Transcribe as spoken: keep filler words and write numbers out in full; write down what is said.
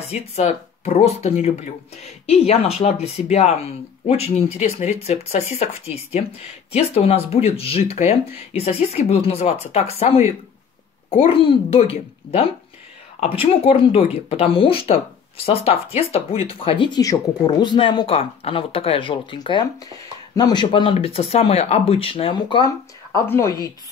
Возиться просто не люблю. И я нашла для себя очень интересный рецепт сосисок в тесте. Тесто у нас будет жидкое, и сосиски будут называться так, самые корн-доги, да? А почему корн-доги? Потому что в состав теста будет входить еще кукурузная мука. Она вот такая желтенькая. Нам еще понадобится самая обычная мука, одно яйцо.